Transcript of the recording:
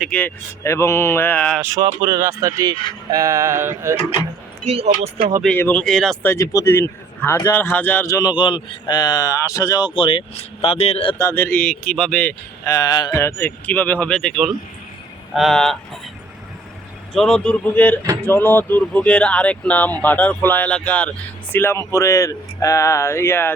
থেকে এবং সোয়াপুরের রাস্তাটি কি অবস্থা হবে এবং এই রাস্তায় যে প্রতিদিন হাজার হাজার জনগণ আসা যাওয়া করে, তাদের তাদের এই কীভাবে হবে দেখুন। জনদুর্ভোগের আরেক নাম ভাটারখোলা এলাকার সিলামপুরের।